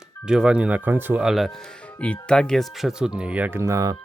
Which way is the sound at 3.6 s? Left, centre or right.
Right.